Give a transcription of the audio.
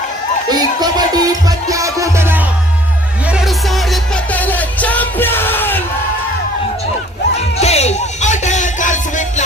ಈ kabaddi ಪಂದ್ಯಾಕೂಟದ 2025ರ champion attackers.